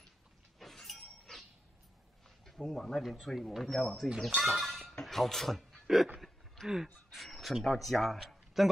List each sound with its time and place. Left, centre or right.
0.6 s shatter: centre
2.4 s speech: centre
6.2 s a sound: centre
7.1 s speech: centre